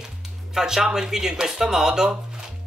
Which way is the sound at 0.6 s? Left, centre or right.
Right.